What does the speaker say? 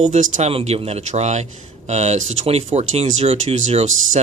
This time I'm giving that a try. It's the 2014-0207.